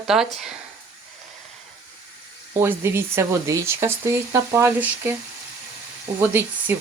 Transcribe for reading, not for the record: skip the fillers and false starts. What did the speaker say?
Ось, дивіться, водичка стоїть на палюшки. У водичці.